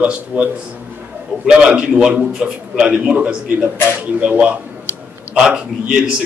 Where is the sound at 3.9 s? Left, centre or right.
Right.